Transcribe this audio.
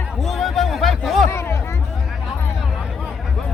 ปูไปเบิ่งไฟปู